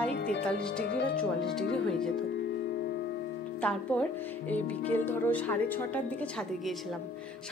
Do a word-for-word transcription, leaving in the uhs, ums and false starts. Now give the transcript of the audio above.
তেতাল্লিশ ডিগ্রি বা চুয়াল্লিশ ডিগ্রি হয়ে যেত। তারপর এই বিকেল ধরো সাড়ে ছটার দিকে ছাদে গিয়েছিলাম।